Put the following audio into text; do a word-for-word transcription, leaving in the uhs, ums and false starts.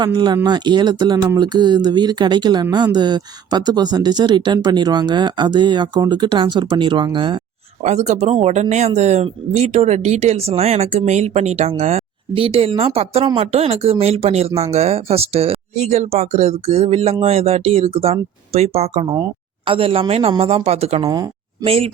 பண்ணலன்னா, ஏலத்தில் நம்மளுக்கு இந்த வீடு கிடைக்கலன்னா அந்த பத்து பர்சன்டேஜை ரிட்டர்ன் பண்ணிடுவாங்க. அதே அக்கௌண்ட்டுக்கு ட்ரான்ஸ்ஃபர் பண்ணிடுவாங்க. அதுக்கப்புறம் உடனே அந்த வீட்டோட டீட்டெயில்ஸ்லாம் எனக்கு மெயில் பண்ணிட்டாங்க. டீட்டெயில்னால் பத்திரம் மட்டும் எனக்கு மெயில் பண்ணியிருந்தாங்க. ஃபஸ்ட்டு லீகல் பார்க்குறதுக்கு வில்லங்கம் ஏதாட்டி இருக்குதான்னு போய் பார்க்கணும். அது எல்லாமே நம்ம தான் பார்த்துக்கணும். மெயில்.